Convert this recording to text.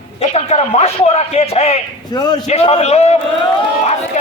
এখানকার মাসোয়ারা খেয়েছে, যেসব লোক আজকে।